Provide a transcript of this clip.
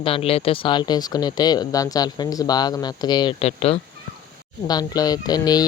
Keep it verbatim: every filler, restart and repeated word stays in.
దాంట్లో అయితే సాల్ట్ వేసుకుని అయితే దంచాలి ఫ్రెండ్స్, బాగా మెత్తగా అయ్యేటట్టు. దాంట్లో అయితే నెయ్యి.